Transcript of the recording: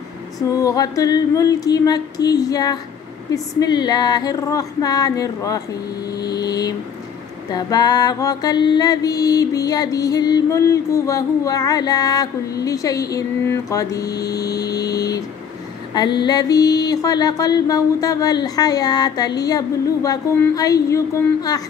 سورة الملك مكية. بسم الله الرحمن الرحيم. تبارك الذي بيده الملك وهو على كل شيء قدير. الذي خلق الموت والحياة ليبلوكم أيكم.